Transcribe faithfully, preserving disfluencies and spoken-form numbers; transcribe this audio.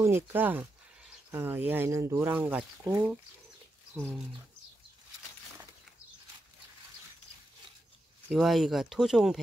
보니까 어, 이 아이는 노랑 같고, 음, 이 아이가 토종.